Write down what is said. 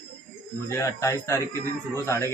मुझे 28 तारीख के दिन सुबह साढ़े।